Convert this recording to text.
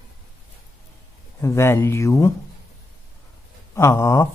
Value of.